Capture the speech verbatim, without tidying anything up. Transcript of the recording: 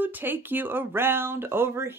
Take you around over